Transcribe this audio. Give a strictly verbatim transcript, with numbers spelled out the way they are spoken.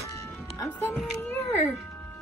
I'm standing right here.